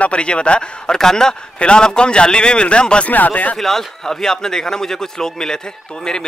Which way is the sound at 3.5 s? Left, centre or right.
Centre.